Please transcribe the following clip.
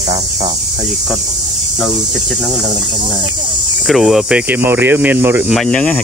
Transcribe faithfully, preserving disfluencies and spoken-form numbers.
តាមសពហើយគាត់នៅចិត្តចិត្តហ្នឹងនឹងដុំណា គ្រូពេលគេមករាវមានមកមិញហ្នឹង។